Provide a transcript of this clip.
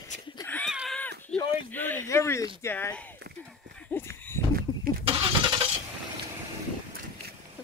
You're always ruining everything, Dad.